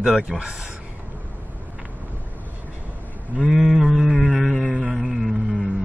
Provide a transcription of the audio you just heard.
いただきます。